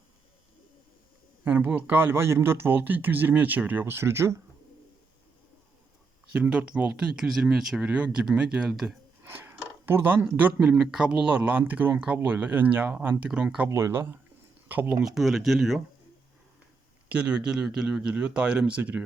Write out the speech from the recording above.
Yani bu galiba 24 voltu 220'ye çeviriyor bu sürücü. 24 voltu 220'ye çeviriyor gibime geldi. Buradan 4 milimlik kablolarla, antigron kabloyla, Enya antigron kabloyla kablomuz böyle geliyor. Geliyor, geliyor, geliyor, geliyor. Dairemize giriyor.